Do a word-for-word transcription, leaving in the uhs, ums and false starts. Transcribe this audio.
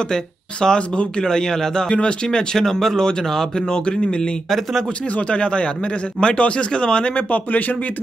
होते। सास बहू की लड़ाइयाँ अलहदा, यूनिवर्सिटी में अच्छे नंबर लो जनाब, फिर नौकरी नहीं मिलनी। यार इतना कुछ नहीं सोचा जाता यार मेरे से। माइटोसिस के जमाने में पॉपुलेशन भी इतनी।